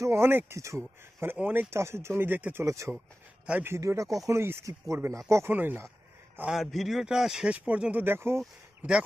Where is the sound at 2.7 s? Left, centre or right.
Right.